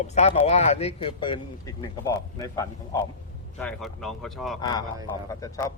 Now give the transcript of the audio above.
ผมทราบมาว่านี่คือปืนอีกหนึ่งกระบอกในฝันของอ๋อม ใช่เขาน้องเขาชอบ อ๋อมเขาจะชอบ